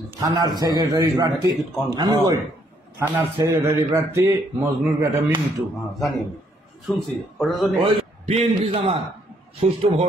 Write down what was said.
থানার সেক্রেটারি প্রার্থী, আমি কই থানার সেক্রেটারি প্রার্থী মজনুর বেটা মিন্টু। জানি, আমি শুনছি। ওই বিএনপি জামাত সুষ্ঠু ভোট।